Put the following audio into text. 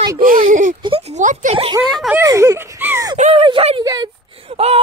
My God. What the cat? Oh my god, you guys. Oh.